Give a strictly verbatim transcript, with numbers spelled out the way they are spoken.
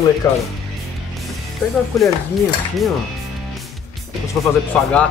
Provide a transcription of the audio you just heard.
Molecada. Pega uma colherzinha assim, ó. Se você for fazer pra sua gata.